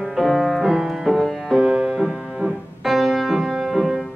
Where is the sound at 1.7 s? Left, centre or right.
Centre.